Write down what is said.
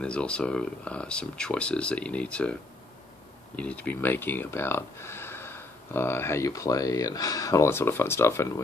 There's also some choices that you need to be making about how you play and all that sort of fun stuff. And